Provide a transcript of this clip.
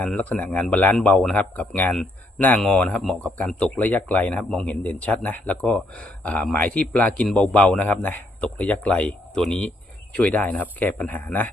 ลักษณะงาน balance เบานะครับ กับงานหน้างอนะครับ เหมาะกับการตกระยะไกลนะครับ มองเห็นเด่นชัดนะ แล้วก็ หมายที่ปลากินเบาๆนะครับนะตกระยะไกลตัวนี้ช่วยได้นะครับ แก้ปัญหานะ